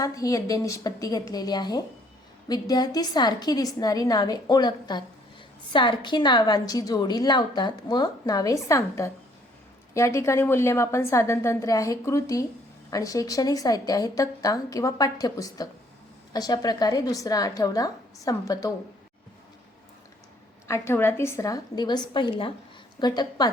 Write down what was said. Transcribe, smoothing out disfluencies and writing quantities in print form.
ही अध्ययन निष्पत्ती घेतलेली आहे. विद्यार्थी सारखी दिसणारी नावे ओळखतात, सारखी नावांची जोडी लावतात व नावे सांगतात. या ठिकाणी मूल्यमापन साधनतंत्रे आहे कृती आणि शैक्षणिक साहित्य आहे तक्ता किंवा पाठ्यपुस्तक. अशा प्रकारे दुसरा आठवडा संपतो. आठवडा तिसरा, दिवस पहिला, घटक 5.